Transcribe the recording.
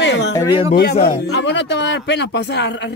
Es bien busa. A vos no te va a dar pena pasar.